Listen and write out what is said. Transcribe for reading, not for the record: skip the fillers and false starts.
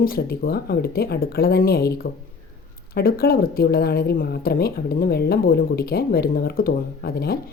ശ്രദ്ധിക്കുക അവിടുത്തെ അടുക്കള തന്നെയായിരിക്കും. അടുക്കള വൃത്തിയുള്ളതാണെങ്കിൽ മാത്രമേ അവിടുന്ന് വെള്ളം പോലും കുടിക്കാൻ വരുന്നവർക്ക് തോന്നൂ. അതിനാൽ.